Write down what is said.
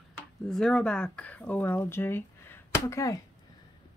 Zero back, OLJ. Okay.